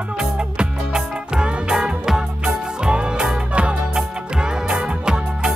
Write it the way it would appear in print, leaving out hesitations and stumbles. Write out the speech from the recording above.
Tell them what it's all about. Tell them what.